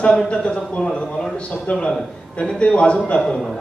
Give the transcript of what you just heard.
6 मिनिटात त्याचा फोन आला. मला वाटलं शब्द मिळाला. त्यांनी ते वाजवून दाखवलं मला.